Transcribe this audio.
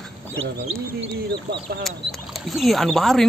Ih, anu baru ini.